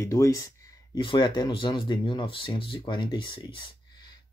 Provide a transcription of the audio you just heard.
E foi até nos anos de 1946.